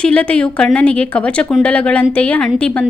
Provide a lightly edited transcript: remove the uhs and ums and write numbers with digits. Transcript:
ಶೀಲತೆಯು ಕರ್ಣನಿಗೆ ಕವಚ ಕುಂಡಲಗಳಂತೆಯೇ ಅಂಟಿ.